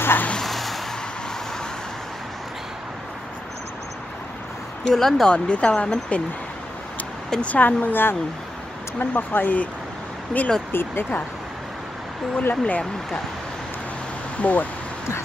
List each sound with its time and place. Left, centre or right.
0.0 s vehicle: left
0.4 s a sound: centre
4.9 s speech: centre
5.3 s speech: left
7.2 s speech: centre
10.7 s speech: left
12.4 s speech: left
14.4 s speech: left